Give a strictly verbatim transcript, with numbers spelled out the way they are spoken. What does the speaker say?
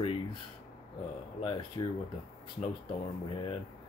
Freeze uh, last year with the snowstorm we had.